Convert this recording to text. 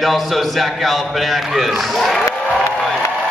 Also Zach Galifianakis.